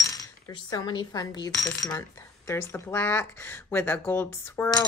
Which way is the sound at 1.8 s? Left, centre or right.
Left.